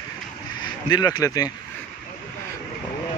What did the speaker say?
दिल रख लेते हैं।